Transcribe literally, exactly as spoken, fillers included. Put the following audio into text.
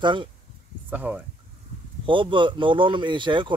Tan. Sax waay. Hooba nooloonam in sheego.